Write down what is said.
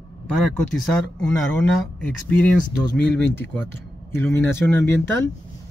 Para cotizar una Arona Experience 2024. Iluminación ambiental.